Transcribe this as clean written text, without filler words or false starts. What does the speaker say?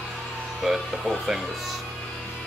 But the whole thing was